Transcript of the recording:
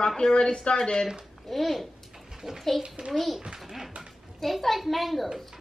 Rocky already started. It tastes sweet. Tastes like mangoes.